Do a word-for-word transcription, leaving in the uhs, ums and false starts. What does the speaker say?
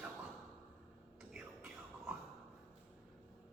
하고 또 이렇게 하고.